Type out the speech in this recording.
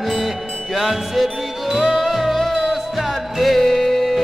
Κι αν σε πληγώσανε.